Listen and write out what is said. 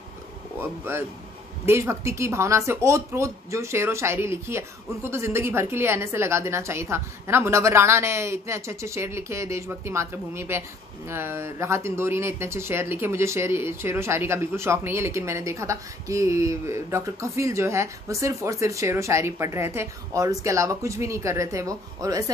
देशभक्ति की भावना से ओत प्रोत जो शेर व शायरी लिखी है, उनको तो ज़िंदगी भर के लिए NSA लगा देना चाहिए था, है ना। मुनव्वर राणा ने इतने अच्छे अच्छे शेर लिखे देशभक्ति मातृभूमि पे, राहत इंदौरी ने इतने अच्छे शेर लिखे। मुझे शेर व शायरी का बिल्कुल शौक नहीं है, लेकिन मैंने देखा था कि डॉक्टर कफील जो है वो सिर्फ और सिर्फ शेर व शायरी पढ़ रहे थे और उसके अलावा कुछ भी नहीं कर रहे थे वो। और ऐसे।